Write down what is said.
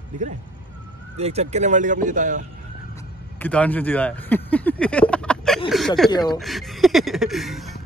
दिख रहे हैं? एक चक्के ने वर्ल्ड कप नहीं जिताया। कितान से जिताया। चक्के हो।